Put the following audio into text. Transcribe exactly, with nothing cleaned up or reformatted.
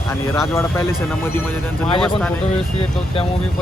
आणि राजवाडा पॅलेस आहे ना मध्ये, म्हणजे त्यांचं निवासस्थान माझे पण फोटो आहे. व्यवस्थित येतो, त्यामुळे मी.